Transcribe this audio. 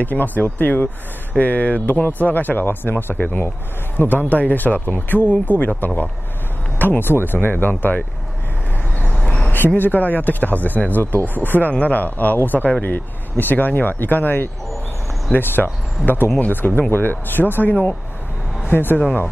できますよっていう、どこのツアー会社か忘れましたけれども、の団体列車だと思う。今日運行日だったのか。多分そうですよね、団体。姫路からやってきたはずですね、ずっと。普段なら大阪より西側には行かない列車だと思うんですけど、でもこれ白鷺の編成だな。